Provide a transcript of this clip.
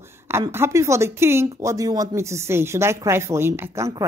I'm happy for the king. What do you want me to say? Should I cry for him? I can't cry.